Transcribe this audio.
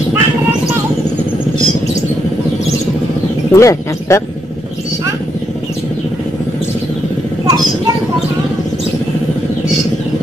Lho, nabrak.